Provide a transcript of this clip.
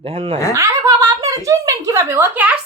দেখেন না। হ্যাঁ? আরে বাবা, আপনারা চিনবেন কিভাবে? ও কি আসছে?